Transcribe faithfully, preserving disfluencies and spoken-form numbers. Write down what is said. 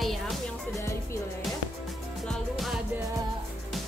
Ayam yang sudah difile, lalu ada.